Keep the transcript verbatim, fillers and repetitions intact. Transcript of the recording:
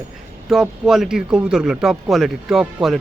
Top কোয়ালিটির কবুতরগুলো, top quality, top quality.